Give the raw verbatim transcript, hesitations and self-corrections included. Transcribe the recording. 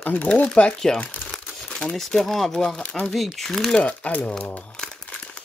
Un gros pack, en espérant avoir un véhicule. Alors...